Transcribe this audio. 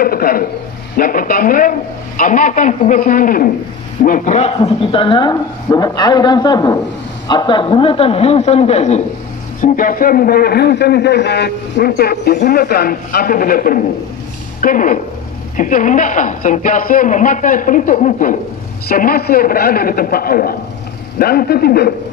Perkara. Yang pertama, amalkan kebersihan diri dengan kerap mencuci tangan dengan air dan sabun atau gunakan hand sanitizer. Sentiasa membawa hand sanitizer untuk digunakan apabila perlu. Kedua, kita hendaklah sentiasa memakai pelitup muka semasa berada di tempat awam. Dan ketiga,